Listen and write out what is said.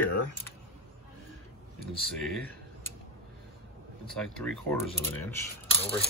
Here, you can see it's like 3/4 of an inch. Over